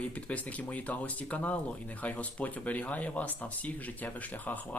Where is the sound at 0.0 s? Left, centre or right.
Left.